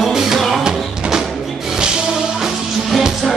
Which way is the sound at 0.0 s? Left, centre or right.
Centre.